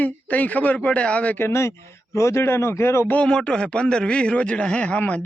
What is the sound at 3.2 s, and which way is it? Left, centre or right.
A man's voice, centre.